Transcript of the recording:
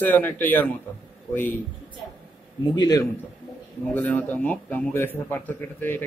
অনেকটা ইয়ার মতো, ওই মুগিলের মতো, মুগলের মতো মুখ। মুগিলের সাথে পার্থক্যটা এটা।